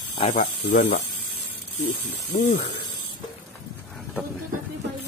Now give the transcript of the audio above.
Ayo Pak, duluan Pak. Mantap nih.